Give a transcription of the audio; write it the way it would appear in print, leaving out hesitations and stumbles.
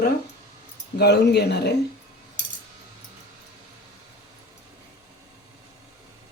गाळून घेणार आहे.